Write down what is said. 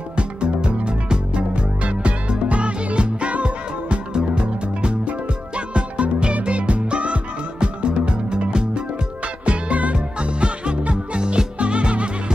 Dahil ikaw lang ang pag-ibig ko, at di na maghahanap ng iba.